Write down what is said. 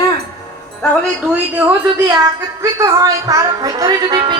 তাহলে দুই দেহ যদি একত্রিত হয়, তার ভেতরে যদি।